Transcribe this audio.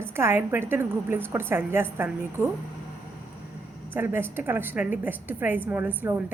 ఆయన పెడితే నేను గ్రూప్ లింక్స్ కూడా సెండ్ చేస్తాను మీకు. చాలా బెస్ట్ కలెక్షన్ అండి, బెస్ట్ ప్రైస్ మోడల్స్లో ఉంటాయి.